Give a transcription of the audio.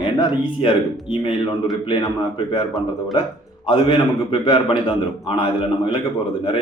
ஏன்னா அது ஈஸியாக இருக்கும். இமெயில் ஒன்று ரிப்ளை நம்ம ப்ரிப்பேர் பண்ணுறதை விட அதுவே நமக்கு ப்ரிப்பேர் பண்ணி தந்துடும். ஆனால் இதில் நம்ம இழக்க போகிறது நிறைய.